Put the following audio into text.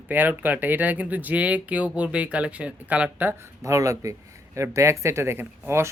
Parrot কালারটা, এটা কিন্তু যে কেউ পরবে এই কালেকশন কালারটা ভালো লাগবে। এর ব্যাক সাইডটা দেখেন।